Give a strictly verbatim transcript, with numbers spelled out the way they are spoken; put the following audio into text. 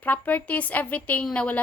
Properties, everything na wala.